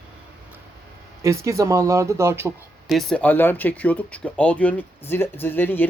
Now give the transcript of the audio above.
Eski zamanlarda daha çok desi alarm çekiyorduk çünkü audio zillerin yeri.